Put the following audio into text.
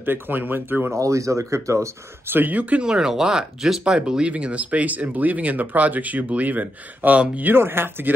Bitcoin went through and all these other cryptos. So you can learn a lot just by believing in the space and believing in the projects you believe in. You don't have to get